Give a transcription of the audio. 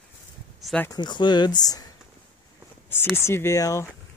So that concludes CCVL